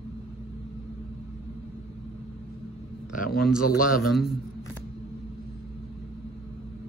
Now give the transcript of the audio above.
That one's 11.